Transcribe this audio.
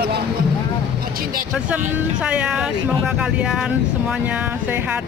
Pesan saya, semoga kalian semuanya sehat.